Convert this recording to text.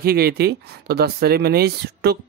गई थी। तो the ceremonies took.